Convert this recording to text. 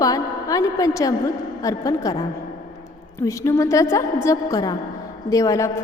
पान आणि पंचामृत अर्पण करा. विष्णू मंत्राचा जप करा. देवाला.